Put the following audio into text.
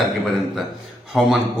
तारखेपर्यंत हवामान.